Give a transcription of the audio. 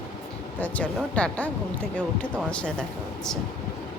তা চলো টাটা, ঘুম থেকে উঠে তোমার সাথে দেখা হচ্ছে।